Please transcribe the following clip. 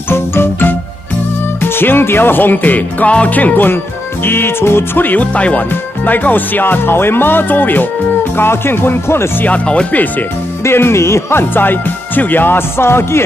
清朝皇帝嘉庆君二次出游台湾，来到社头的妈祖庙。嘉庆君看到社头的百姓连年旱灾，手举三支。